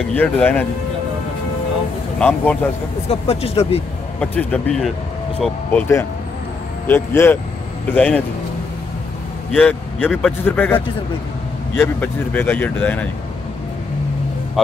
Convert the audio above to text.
ये डिज़ाइन है जी, नाम कौन सा है इसका? इसका 25 डब्बी। 25 डब्बी इसको बोलते हैं। एक ये डिज़ाइन है जी, ये भी 25 रुपये का। 25 रुपये की। ये भी 25 रुपये का ये डिज़ाइन है जी।